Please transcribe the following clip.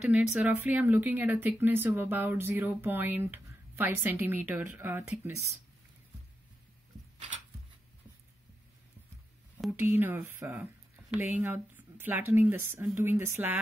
So roughly I'm looking at a thickness of about 0.5 centimeter thickness. Routine of laying out, flattening this, doing the slab.